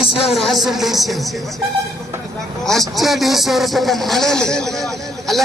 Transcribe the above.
C ಅವರು, Hassan DC ಅಷ್ಟೇ. DC ಅವರು ಪಾಪ ಮಳೆಯಲ್ಲಿ ಅಲ್ಲ.